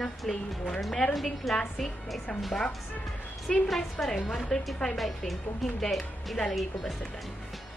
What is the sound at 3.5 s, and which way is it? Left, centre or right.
A woman's voice, centre.